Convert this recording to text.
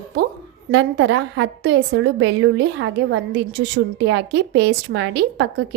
ಉಪ್ಪು. ನಂತರ 10 ಎಸಳು ಬೆಳ್ಳುಳ್ಳಿ ಹಾಗೆ 1 ಇಂಚು ಶುಂಠಿ ಹಾಕಿ ಪೇಸ್ಟ್ ಮಾಡಿ ಪಕ್ಕಕ್ಕೆ.